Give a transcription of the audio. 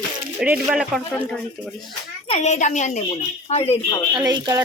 Red ওয়ালা কটনটা নিতে পারিস। না, রেড আমি আর নেবো না, আর রেড ভালো। তাহলে এই কালার।